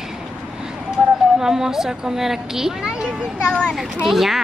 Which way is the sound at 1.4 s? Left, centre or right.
Centre.